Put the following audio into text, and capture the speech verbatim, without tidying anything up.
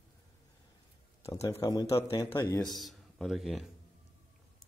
Então tem que ficar muito atento a isso. Olha aqui.